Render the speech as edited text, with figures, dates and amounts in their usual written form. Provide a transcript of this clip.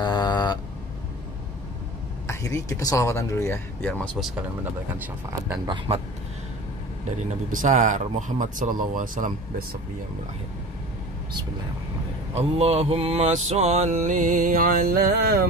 Akhiri kita sholawatan dulu ya, biar Mas Bos kalian mendapatkan syafaat dan rahmat dari Nabi besar Muhammad SAW besok di yaumil akhir. Bismillahirrahmanirrahim. Allahumma sholli ala.